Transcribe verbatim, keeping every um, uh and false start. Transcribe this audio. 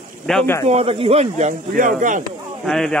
了解。大家反正不了解。哎。